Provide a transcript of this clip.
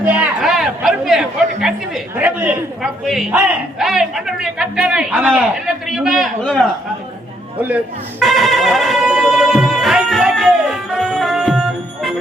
பருப்பு போட்டு கட்டுது. பிரபு. பிரபு. ஏய், மன்னருடைய கட்டளை என்ன தெரியுமா? சொல்லுங்க. சொல்லு.